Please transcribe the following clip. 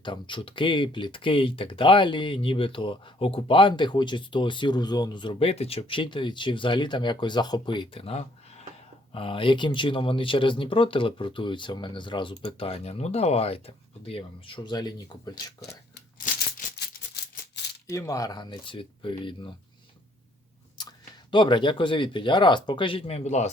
Там чутки, плітки і так далі, нібито окупанти хочуть з того сіру зону зробити, чи взагалі там якось захопити. Да? А яким чином вони через Дніпро телепортуються, у мене зразу питання. Ну, давайте подивимось, що взагалі Нікополь чекає. І Марганець, відповідно. Добре, дякую за відповідь. Гаразд, покажіть мені, будь ласка.